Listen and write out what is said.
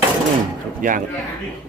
ทุกอย่าง